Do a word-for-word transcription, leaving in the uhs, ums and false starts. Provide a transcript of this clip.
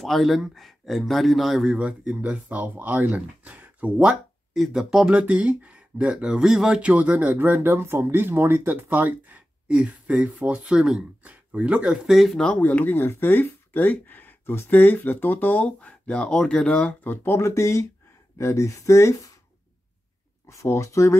Island and ninety-nine rivers in the South Island. So what is the probability that the river chosen at random from this monitored site is safe for swimming? So you look at safe now, we are looking at safe, okay? So safe, the total, they are all together. So probability that is safe for swimming.